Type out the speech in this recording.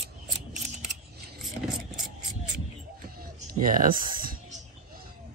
Yes.